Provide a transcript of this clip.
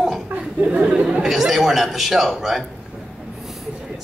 Because they weren't at the show, right?